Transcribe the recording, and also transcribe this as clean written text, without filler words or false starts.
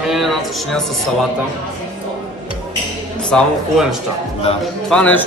Една чиния с салата. Само хубави неща. Да. Това нещо.